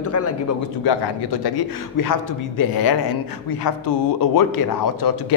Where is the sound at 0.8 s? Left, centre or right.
Left.